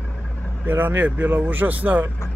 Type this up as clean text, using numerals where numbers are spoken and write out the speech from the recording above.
Jer ranije je bila užasna.